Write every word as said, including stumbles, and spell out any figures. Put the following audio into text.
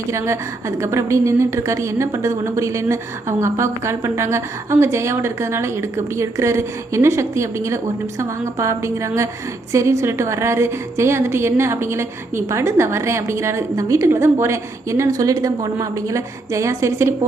நினைக்கிறாங்க. அதுக்கப்புறம் அப்படியே நின்றுட்டு இருக்காரு. என்ன பண்ணுறது ஒன்றும் புரியலன்னு அவங்க அப்பாவுக்கு கால் பண்ணுறாங்க. அவங்க ஜெயாவோட இருக்கிறதுனால எடுக்க அப்படி எடுக்கிறாரு. என்ன சக்தி அப்படிங்கிற, ஒரு நிமிஷம் வாங்கப்பா அப்படிங்கிறாங்க. சரின்னு சொல்லிட்டு வர்றாரு. ஜெயா வந்துட்டு என்ன அப்படிங்கிற, நீ படு நான் வர்றேன் அப்படிங்கிறாரு. இந்த வீட்டுக்குள்ளே தான் போகிறேன், என்னன்னு சொல்லிட்டு தான் போகணுமா அப்படிங்கிற. ஜெயா சரி சரி போ.